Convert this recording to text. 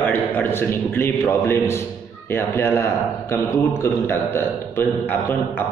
अडचणी, कुठलेही प्रॉब्लेम्स हे आपल्याला कमकुवत करून टाकतात, पण आपण.